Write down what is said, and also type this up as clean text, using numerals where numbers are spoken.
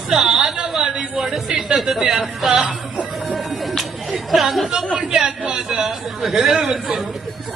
ಸ್ನಾನ ಮಾಡಿ ಒಣಸಿಟ್ಟದೆ ಅಂತ ನಂದು ಪುಣ್ಯ ಆಗ್ಬೋದ. ಹೇಳಿ ಒಂಚೂರು.